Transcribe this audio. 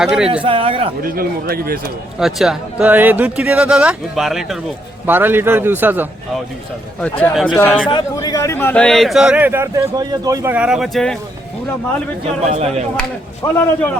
आग्रेचे. Agra. Original Murrah की भैंस है वो. अच्छा, तर हे दूध किती येतं दादा? दूध 12 लिटर भाऊ. 12 लिटर दिवसाचं. हो, दिवसाचं. अच्छा, आता पूरी गाड़ी माल तो है। अरे इधर देखो, ये दो ही बघारा बचे हैं। पूरा माल बिक गया। माल है। खोला रे जोड़ा.